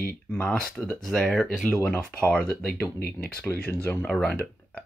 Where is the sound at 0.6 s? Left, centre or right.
Centre.